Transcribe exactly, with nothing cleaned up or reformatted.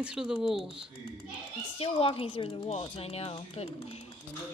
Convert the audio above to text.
Through the walls. It's still walking through the walls, I know, but.